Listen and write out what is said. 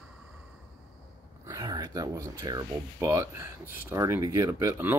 All right, that wasn't terrible, but it's starting to get a bit annoying.